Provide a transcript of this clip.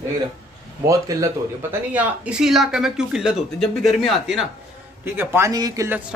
देख रहे हो बहुत किल्लत हो रही है, पता नहीं यहाँ इसी इलाके में क्यों किल्लत होती है। जब भी गर्मी आती है ना, ठीक है, पानी की किल्लत।